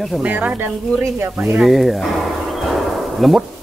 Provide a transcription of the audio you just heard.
Merah dan gurih ya Pak ya. Gurih ya. Lembut.